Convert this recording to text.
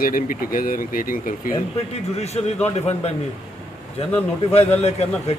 ZMP together and creating confusion? MPT jurisdiction is not defined by me. जेन्ना notify जाल्ले केन्ना.